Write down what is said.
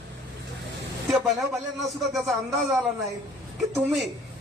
ते भल्या भल्यांना सुद्धा त्याचा अंदाज आला नाही की तुम्ही.